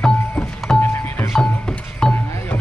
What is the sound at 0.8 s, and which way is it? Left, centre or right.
Music, left.